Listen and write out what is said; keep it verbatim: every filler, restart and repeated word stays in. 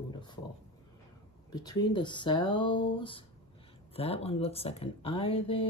Beautiful. Between the cells, that one looks like an eye there.